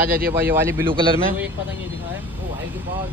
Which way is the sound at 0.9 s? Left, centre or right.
Centre.